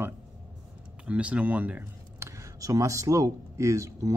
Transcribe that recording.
I'm missing a 1 there. So my slope is